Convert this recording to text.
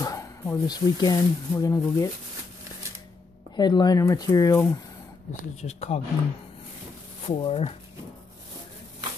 Or this weekend, we're gonna go get headliner material. This is just caulking for.